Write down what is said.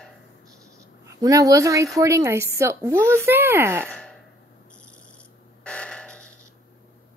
When I wasn't recording, I so... What was that?